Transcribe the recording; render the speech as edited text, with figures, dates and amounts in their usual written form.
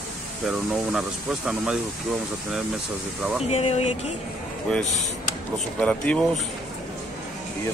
Pero no hubo una respuesta, nomás dijo que íbamos a tener mesas de trabajo. ¿El día de hoy aquí? Pues los operativos. Y